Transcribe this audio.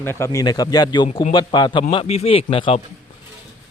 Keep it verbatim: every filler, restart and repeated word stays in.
นะครับนี่นะครับญาติโยมคุ้มวัดป่าธรรมวิเวกนะครับ